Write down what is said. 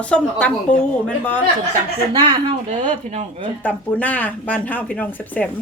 ส้มตำปูแม่นบ่ ส้มตำปูหน้าเฮาเด้อพี่น้องเอ้ย ส้มตำปูหน้าบ้านเฮาพี่น้องแซ่บๆ